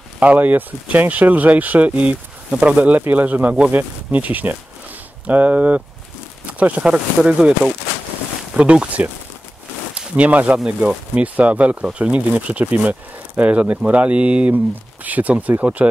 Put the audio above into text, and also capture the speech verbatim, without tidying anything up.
Ale jest cieńszy, lżejszy i naprawdę lepiej leży na głowie, nie ciśnie. Co jeszcze charakteryzuje tą produkcję? Nie ma żadnego miejsca velcro, czyli nigdzie nie przyczepimy żadnych morali, świecących oczek.